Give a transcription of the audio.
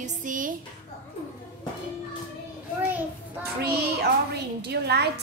You see? Three. Three orange. Do you like?